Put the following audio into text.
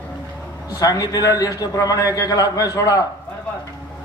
सांगितलेल्या लिस्ट प्रमाणे एकेकाला आतमध्ये सोडा.